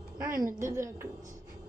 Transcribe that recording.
Nej, men det der.